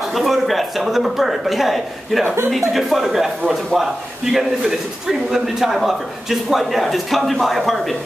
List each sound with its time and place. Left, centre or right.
0.1 s speech: centre
2.2 s speech: right
2.7 s speech: centre